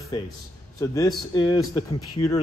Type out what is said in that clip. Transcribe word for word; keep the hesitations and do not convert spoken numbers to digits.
Interface. So this is the computer.